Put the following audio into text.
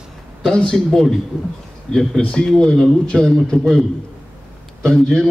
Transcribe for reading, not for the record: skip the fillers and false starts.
Tan simbólico y expresivo de la lucha de nuestro pueblo, tan lleno.